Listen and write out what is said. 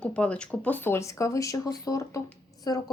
Паличку посольська вищого сорту.